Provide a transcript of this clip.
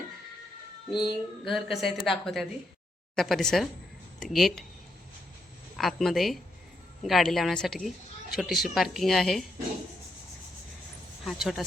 मी घर कसं आहे ते दाखवते आधी. त्या परिसर, गेट, आतमध्ये गाडी लावण्यासाठी छोटीशी पार्किंग आहे. हा छोटा.